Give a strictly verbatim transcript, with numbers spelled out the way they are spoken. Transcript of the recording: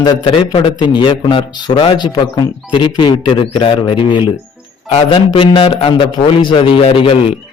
அந்த திரைப்படத்தின் இயக்குனர் சுராஜ் பக்கம் திருப்பி விட்டிருக்கிறார் வடிவேலு. அதன் பின்னர் அந்த போலீஸ் அதிகாரிகள்.